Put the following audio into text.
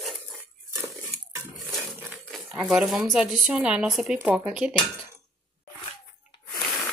Agora, vamos adicionar nossa pipoca aqui dentro.